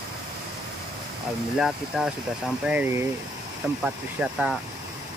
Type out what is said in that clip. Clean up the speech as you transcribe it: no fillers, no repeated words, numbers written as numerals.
Alhamdulillah kita sudah sampai di tempat wisata.